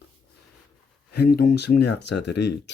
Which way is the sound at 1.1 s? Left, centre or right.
Left.